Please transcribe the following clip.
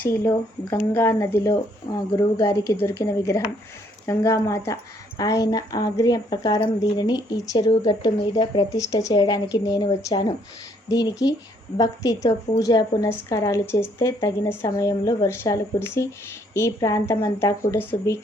కాశీలో గంగా నదిలో గురువుగారికి దొరికిన విగ్రహం గంగామాత. ఆయన ఆజ్ఞ ప్రకారం దీనిని ఈ చెరువు గట్టు మీద ప్రతిష్ఠ చేయడానికి నేను వచ్చాను. దీనికి భక్తితో పూజ పునస్కారాలు చేస్తే తగిన సమయంలో వర్షాలు కురిసి ఈ ప్రాంతమంతా కూడా.